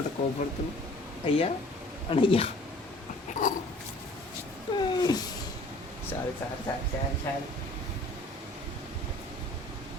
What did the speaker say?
కోపడుతూ అయ్యా అని అయ్యా. చాలు చాలు చాలు చాలు చాలు.